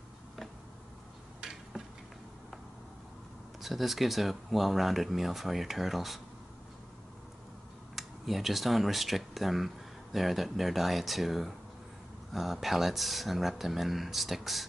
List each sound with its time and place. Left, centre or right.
3.6 s speech: centre
7.9 s speech: centre